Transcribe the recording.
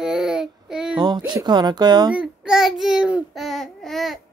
어, 치과 안 할 거야? 까지 마.